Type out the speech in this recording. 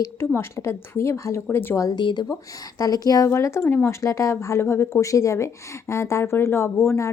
একটু মশলাটা ধুয়ে ভালো করে জল দিয়ে দেবো, তাহলে কী হবে বলো তো, মানে মশলাটা ভালোভাবে কষে যাবে। তারপরে লবণ আর